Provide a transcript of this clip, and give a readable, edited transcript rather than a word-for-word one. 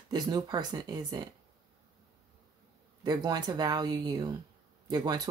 This new person isn't. They're going to value you. They're going to